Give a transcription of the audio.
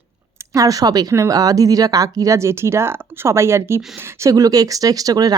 আর সব এখানে দিদিরা, কাকিরা, জেঠিরা সবাই আর কি সেগুলোকে এক্সট্রা এক্সট্রা করে।